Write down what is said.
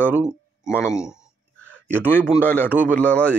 మనం ఎటువైపు ఉండాలి, అటువైపు వెళ్ళాలా.